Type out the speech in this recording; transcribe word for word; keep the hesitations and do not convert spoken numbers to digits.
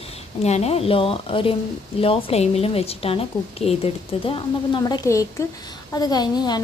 ഞാൻ ലോ ഒരു ലോ ഫ്ലെയിമിലും വെച്ചിട്ടാണ് കുക്ക് ചെയ്തെടുത്തത്. അന്നപ്പോൾ നമ്മുടെ കേക്ക് അത് കഴിഞ്ഞ് ഞാൻ.